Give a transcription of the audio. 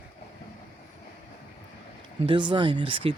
Дизайнерський.